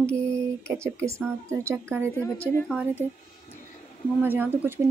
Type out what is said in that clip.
Ketchup के साथ check कर रहे थे, बच्चे भी खा रहे थे। मोहम्मद रियान तो कुछ भी।